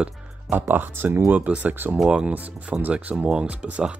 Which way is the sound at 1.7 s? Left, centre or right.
Right.